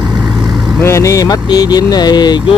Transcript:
มื้อนี้มาตีดินอยู่